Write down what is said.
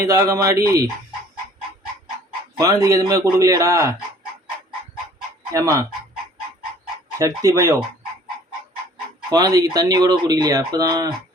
தாகமாடி. குழந்தைக்கு எதுவுமே கொடுக்கலையடா. ஏமா சக்தி பயோ, குழந்தைக்கு தண்ணி கூட குடிக்கலையா? அப்பதான்.